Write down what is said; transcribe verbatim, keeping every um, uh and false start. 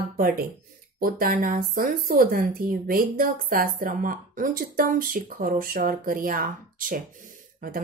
વાગ્ભટે પોતાના સંશોધનથી વૈદક શાસ્ત્રમાં ઉચ્ચતમ શિખરો સર કર્યા છે. હવે.